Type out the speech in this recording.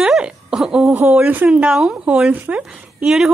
Holes ഉണ്ടാവും. Holes ഈ ഒരു